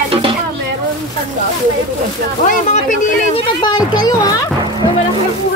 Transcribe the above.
Meron. Hoy, mga pinili niyo, magbayad kayo, ha? Wala.